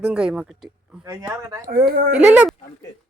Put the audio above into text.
ഇതും കൈമ കിട്ടി. ഇല്ലില്ല.